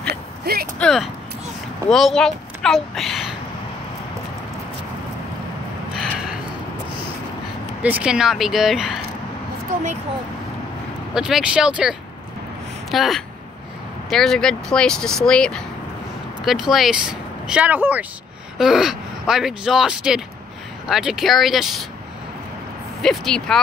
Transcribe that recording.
Ugh. Whoa, whoa, no. This cannot be good. Let's go make home. Let's make shelter. There's a good place to sleep. Good place. Shadow horse. Ugh, I'm exhausted. I had to carry this 50 pound.